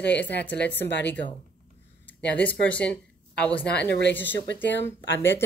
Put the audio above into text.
Today is I had to let somebody go. Now, this person, I was not in a relationship with them. I met them.